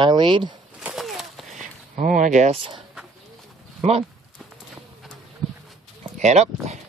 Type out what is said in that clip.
I lead? Oh, I guess. Come on. And up.